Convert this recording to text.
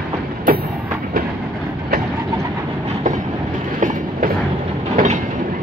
(no speech)